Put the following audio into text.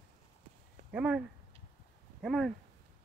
Come on. Come on.